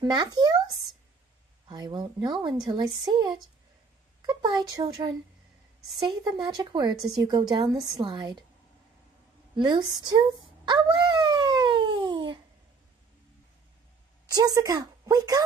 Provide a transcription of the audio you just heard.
Matthews? I won't know until I see it. Goodbye, children. Say the magic words as you go down the slide. Loose tooth away! Jessica, wake up!